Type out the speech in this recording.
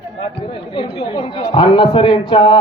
अण्णा sir यांच्या.